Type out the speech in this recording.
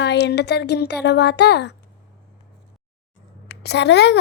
ఎండ తగ్గిన తర్వాత సరదాగా.